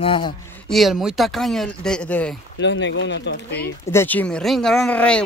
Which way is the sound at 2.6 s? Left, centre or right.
Left.